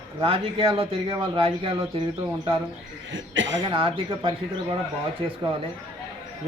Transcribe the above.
రాజకీయాల్లో తిరిగే వాళ్ళు రాజకీయాల్లో తిరుగుతూ ఉంటారు. అలాగే ఆర్థిక పరిస్థితులు కూడా బాగు చేసుకోవాలి.